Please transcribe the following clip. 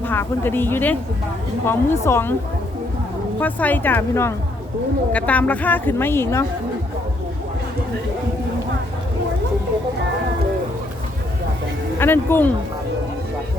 ผ้าเพิ่นก็ดีอยู่เด้ ของมือสอง พอใส่จ้าพี่น้อง ก็ตามราคาขึ้นมาอีกเนาะ อันนั้นกุ้ง